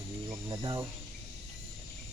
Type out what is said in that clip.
Wag na daw.